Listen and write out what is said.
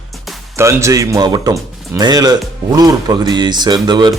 தஞ்சை மாவட்டம் மேல உளூர் பகுதியை சேர்ந்தவர்.